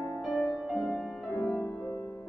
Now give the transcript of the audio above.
(no speech)